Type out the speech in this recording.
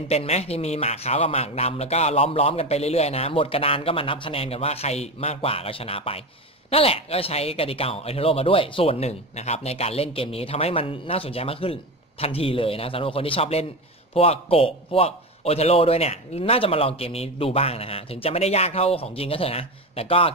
เป็นไหมที่มีหมากขาวกับหมากดำแล้วก็ล้อมล้อมกันไปเรื่อยๆนะหมดกระดานก็มานับคะแนนกันว่าใครมากกว่าก็ชนะไป นั่นแหละก็ใช้กติกาของโอเทโลมาด้วยส่วนหนึ่งนะครับในการเล่นเกมนี้ทำให้มันน่าสนใจมากขึ้นทันทีเลยนะสำหรับคนที่ชอบเล่นพวกโกะพวกโอเทโลด้วยเนี่ยน่าจะมาลองเกมนี้ดูบ้างนะฮะถึงจะไม่ได้ยากเท่าของจริงก็เถอะนะแต่ก็